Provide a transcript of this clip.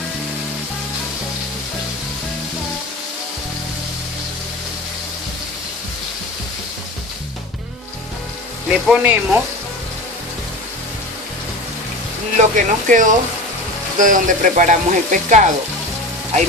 Le ponemos lo que nos quedó de donde preparamos el pescado. Ahí.